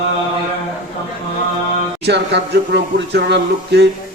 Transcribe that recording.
বিচার কার্যক্রম পরিচালনার লক্ষ্যে।